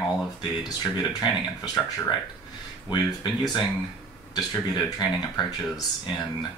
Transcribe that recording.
All of the distributed training infrastructure right. We've been using distributed training approaches in